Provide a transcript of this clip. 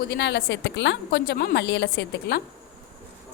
புதினா இலை சேர்த்துக்கலாம். கொஞ்சமாக மல்லி இலை சேர்த்துக்கலாம்.